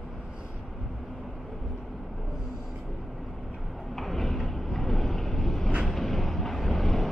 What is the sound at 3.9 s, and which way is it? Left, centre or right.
Vehicle, centre.